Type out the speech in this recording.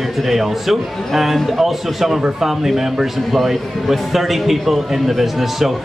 Today also, and also some of her family members employed with 30 people in the business. So.